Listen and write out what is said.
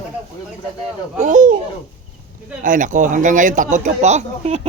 Oo. Ay nako, hanggang ngayon takot ka pa.